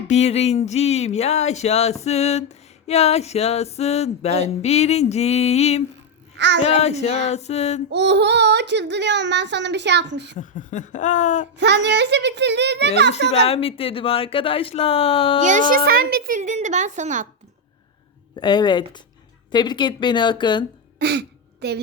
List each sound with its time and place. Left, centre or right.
0.1 s speech: left
6.3 s a child's voice: right
6.6 s speech: left
7.9 s speech: right
10.3 s speech: left
11.5 s speech: right
13.3 s speech: left
15.4 s speech: right
18.3 s speech: centre
21.0 s throat clearing: right